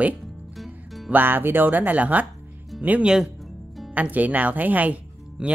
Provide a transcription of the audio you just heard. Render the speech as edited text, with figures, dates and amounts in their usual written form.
Biết. Và video đến đây là hết. Nếu như anh chị nào thấy hay, nhớ.